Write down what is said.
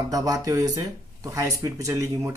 आप दबाते हो इसे तो हाई स्पीड पे चलेगी मोटर।